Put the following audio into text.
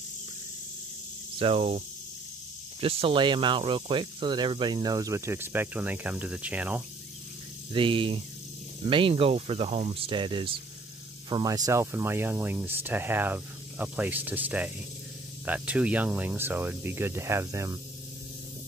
So just to lay them out real quick so that everybody knows what to expect when they come to the channel. The main goal for the homestead is for myself and my younglings to have a place to stay. Got two younglings, so it'd be good to have them.